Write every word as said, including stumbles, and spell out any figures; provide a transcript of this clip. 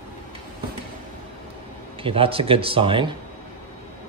Okay, that's a good sign.